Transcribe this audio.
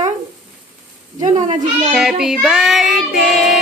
जो नाना जी। Happy birthday.